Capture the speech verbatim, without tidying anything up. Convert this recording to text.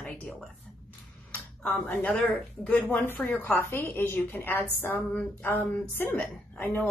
I deal with. Um, another good one for your coffee is you can add some um, cinnamon. I know